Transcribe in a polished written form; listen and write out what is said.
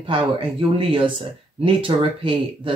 Power and you Leos need to repay the